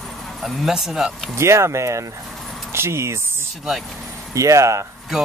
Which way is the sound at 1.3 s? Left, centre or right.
Right.